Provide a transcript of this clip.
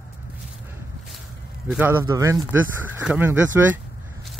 Because of the wind this coming this way.